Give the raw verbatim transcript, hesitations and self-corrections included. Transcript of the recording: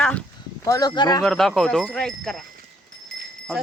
Follow करा. डोंगर दाखवतो. सबस्क्राईब करा.